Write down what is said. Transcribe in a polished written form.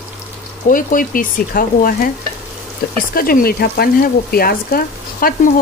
कोई कोई पीस सिका हुआ है, तो इसका जो मीठापन है वो प्याज का ख़त्म हो।